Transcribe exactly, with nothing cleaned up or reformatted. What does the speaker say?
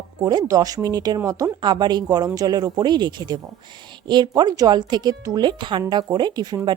করে দশ মিনিটের মতন আবার এই গরম জলের ওপরেই রেখে দেব। এরপর জল থেকে তুলে ঠান্ডা করে টিফিন।